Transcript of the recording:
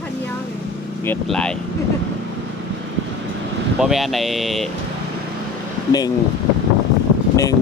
ข้าวเหนียวเลย เงือดไหล บ่แม่นใน หนึ่ง